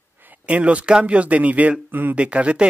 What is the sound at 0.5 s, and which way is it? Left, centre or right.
Speech, right.